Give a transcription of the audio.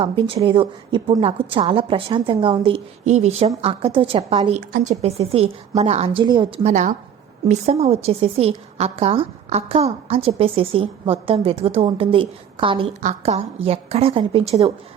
పంపించలేదు. ఇప్పుడు నాకు చాలా ప్రశాంతంగా ఉంది. ఈ విషయం అక్కతో చెప్పాలి అని చెప్పేసేసి మన అంజలి మన మిస్సమ్మ వచ్చేసేసి అక్క అక్క అని చెప్పేసేసి మొత్తం వెతుకుతూ ఉంటుంది. కానీ అక్క ఎక్కడా కనిపించదు.